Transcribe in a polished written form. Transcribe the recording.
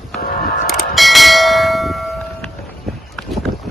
(no speech)